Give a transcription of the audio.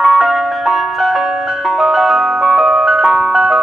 (no speech)